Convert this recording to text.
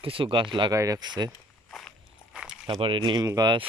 কিছু গাছ লাগাই রাখছে। তারপরে নিম গাছ।